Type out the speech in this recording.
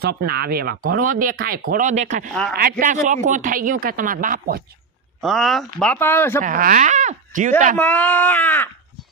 સપના આવે એવા, ઘોડો દેખાય, ઘોડો દેખાય. આટલા શોખો થઈ ગયું કે તમારા બાપો જ. હા, બાપા આવે સપના. હા, જીવતા. માં.